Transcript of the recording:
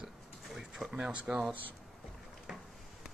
We've put mouse guards.